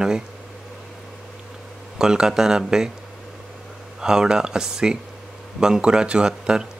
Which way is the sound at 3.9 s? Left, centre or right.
Centre.